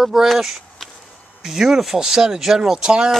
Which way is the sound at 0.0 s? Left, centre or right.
Centre.